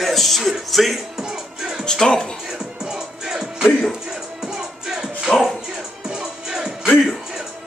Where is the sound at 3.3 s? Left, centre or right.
Centre.